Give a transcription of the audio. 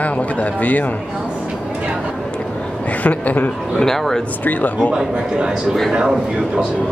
Wow, look at that view. And now we're at street level. You might recognize that we are now in view of the